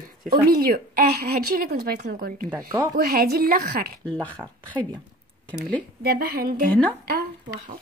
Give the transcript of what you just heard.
Au milieu. هادشي اللي كنت بغيت نقول. D'accord. وهادي الآخر. الآخر، très bien. كملي. دابا هندير هنا. واخا.